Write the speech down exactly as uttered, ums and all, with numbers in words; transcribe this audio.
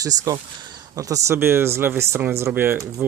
Wszystko, no to sobie z lewej strony zrobię.